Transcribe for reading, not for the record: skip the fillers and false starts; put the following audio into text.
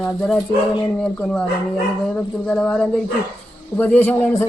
అర్ధరాత్రి వేళ నేను మేల్కొని వాడని అని భయభక్తులు గల వారందరికీ ఉపదేశములను.